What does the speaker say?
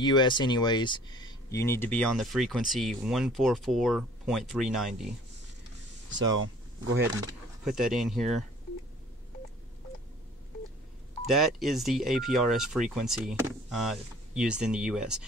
US anyways, you need to be on the frequency 144.390. So go ahead and put that in here. That is the APRS frequency used in the US.